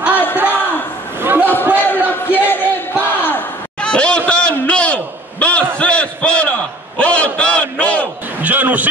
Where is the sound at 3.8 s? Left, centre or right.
Centre.